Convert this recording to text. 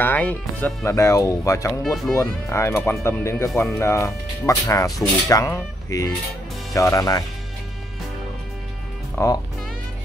Cái rất là đều và trắng buốt luôn. Ai mà quan tâm đến cái con Bắc Hà xù trắng thì chờ đàn này. Đó.